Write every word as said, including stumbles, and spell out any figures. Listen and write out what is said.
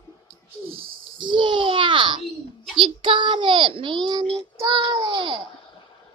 Yeah! You got it, man! You got it!